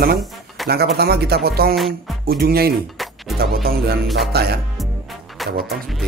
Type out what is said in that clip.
Teman, langkah pertama kita potong ujungnya ini. Kita potong dengan rata ya. Kita potong seperti